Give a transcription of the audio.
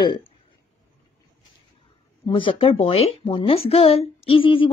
मुज़क्कर boy, मुअन्नस girl. Easy easy.